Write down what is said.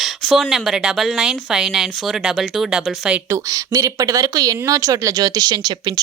Phone number 9959422552. మీరు ఇప్పటి వరకు ఎన్నో చోట్ల జ్యోతిష్యం చెప్పించు.